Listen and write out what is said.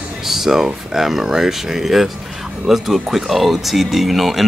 Self-admiration, yes. Let's do a quick OOTD, you know, in